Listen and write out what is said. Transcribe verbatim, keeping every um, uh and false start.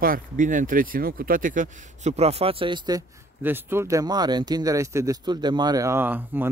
Parc bine întreținut, cu toate că suprafața este destul de mare, întinderea este destul de mare a